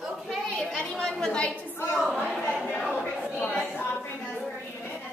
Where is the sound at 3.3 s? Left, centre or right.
Left.